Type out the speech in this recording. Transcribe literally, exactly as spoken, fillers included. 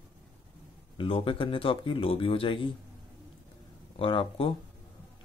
लो पे करने तो आपकी लो भी हो जाएगी और आपको।